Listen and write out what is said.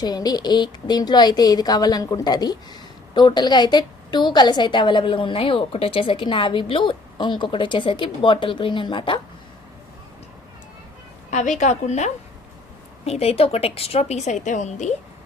చేయండి. దీంట్లో అయితే ఏది కావాలనుకుంటే అది. టోటల్గా అయితే 2 కలర్స్ అయితే అవైలబుల్గా ఉన్నాయి. ఒకటి వచ్చేసరికి నావీ బ్లూ, ఇంకొకటి వచ్చేసరికి బాటిల్ గ్రీన్ అనమాట. అవే కాకుండా ఇదైతే ఒకటి ఎక్స్ట్రా పీస్ అయితే ఉంది.